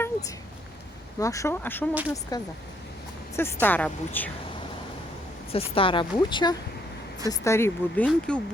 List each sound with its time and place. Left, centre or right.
1.2 s speech: centre
5.5 s a woman's voice: left; by 8.4 s centre